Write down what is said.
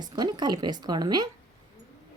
వేసుకొని కలిపేసుకోవడమే.